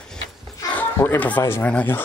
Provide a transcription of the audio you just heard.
We're improvising right now, yo.